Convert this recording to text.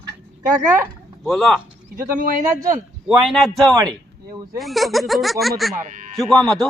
કાકા. બોલો. કીધું તમે અહીંના જ છો ને? કોઈના જ છે વળી. એવું છે એમ તો કીધું થોડું કામ હતું મારે. શું કામ હતું?